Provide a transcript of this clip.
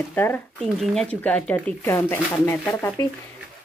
Tingginya juga ada 3 sampai 4 meter, tapi